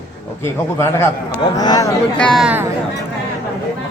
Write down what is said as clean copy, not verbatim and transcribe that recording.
โอเคขอบคุณมากนะครับ ขอบคุณค่ะ